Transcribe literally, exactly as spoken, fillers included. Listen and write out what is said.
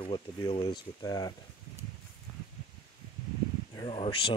What the deal is with that. There are some.